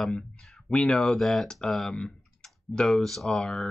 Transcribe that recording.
We know that those are